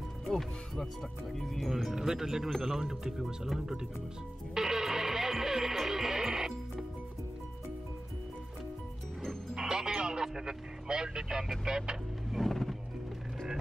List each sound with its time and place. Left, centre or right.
0.3 s speech: centre
2.0 s speech: centre
4.6 s music: centre
9.2 s music: centre
9.7 s vehicle: centre
11.6 s speech: centre
12.3 s music: centre